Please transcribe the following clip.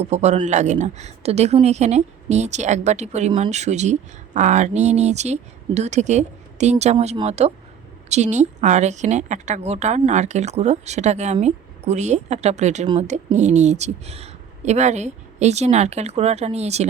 উপকরণ লাগে না। তো দেখুন, এখানে নিয়েছি এক বাটি পরিমাণ সুজি, আর নিয়ে নিয়েছি 2 থেকে 3 চামচ মতো চিনি, আর এখানে একটা গোটা নারকেল কুড়ো, সেটাকে আমি কুড়িয়ে একটা প্লেটের মধ্যে নিয়ে নিয়েছি। এবারে এই যে নারকেল কুড়াটা নিয়েছিলাম।